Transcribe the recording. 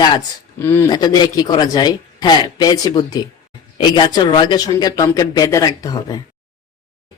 গাছ, এটা দিয়ে কি করা যায়? হ্যাঁ, পেয়েছি বুদ্ধি। এই গাছের রগের সঙ্গে টমকে বেঁধে রাখতে হবে।